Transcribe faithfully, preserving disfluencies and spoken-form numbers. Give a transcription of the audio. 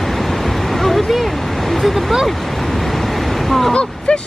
Over there, into the bush. Oh, fish.